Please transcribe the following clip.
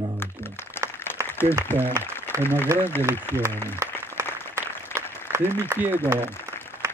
Altro. Questa è una grande lezione. E mi chiedo,